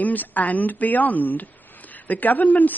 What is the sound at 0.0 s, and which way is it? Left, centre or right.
A woman's voice, left.